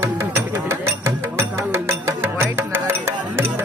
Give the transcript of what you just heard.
White நல்லா.